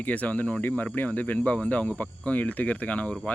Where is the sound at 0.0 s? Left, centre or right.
Left.